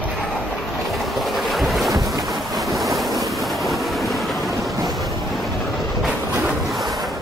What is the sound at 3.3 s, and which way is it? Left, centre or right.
Train, centre.